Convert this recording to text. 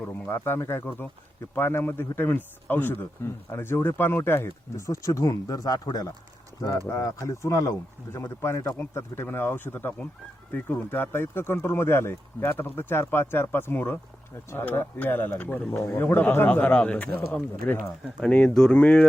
करू. मग आता आम्ही काय करतो की पाण्यामध्ये व्हिटॅमिन्स औषधं आणि जेवढे पानवटे आहेत ते स्वच्छ धुवून दर आठवड्याला खाली चुना लावून त्याच्यामध्ये पाणी टाकून त्यात व्हिटॅमिन औषधं टाकून ते करून ते आता इतकं कंट्रोलमध्ये आलंय की आता फक्त 4-5 4-5 मोरं आता यायला लागले. एवढा फरक झाला. ग्रेट. आणि दुर्मिळ.